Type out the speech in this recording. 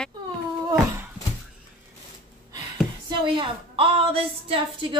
Ooh. So we have all this stuff to go.